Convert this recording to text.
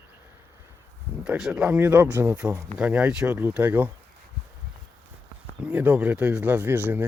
No, także dla mnie dobrze, no co, ganiajcie od lutego. Niedobre to jest dla zwierzyny.